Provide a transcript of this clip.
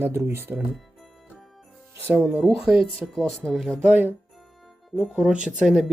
На другій стороні. Все воно рухається, класно виглядає. Ну, коротше, цей набір.